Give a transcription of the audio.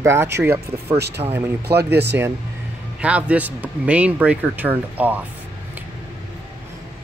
Battery up for the first time, when you plug this in, have this main breaker turned off.